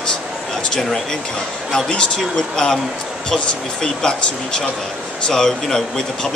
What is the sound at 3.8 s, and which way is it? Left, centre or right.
Speech, centre.